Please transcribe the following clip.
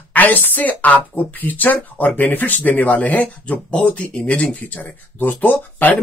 ऐसे आपको फीचर और बेनिफिट्स देने वाले हैं जो बहुत ही इमेजिंग फीचर है। दोस्तों, पैड।